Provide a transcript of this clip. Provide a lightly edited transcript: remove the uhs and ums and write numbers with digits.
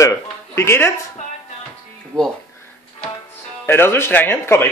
Sou, wéi geet et? Wow. Et ass ustrengend. Komm, mir.